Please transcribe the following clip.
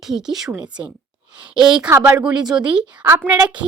ঠিকই শুনেছেন। এই খাবারগুলি যদি আপনারা খেয়ে